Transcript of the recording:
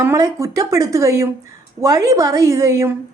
നമ്മളെ കുറ്റപ്പെടുത്തുകയും വഴി പറയുകയും.